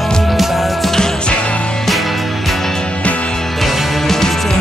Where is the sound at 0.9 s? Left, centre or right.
Centre.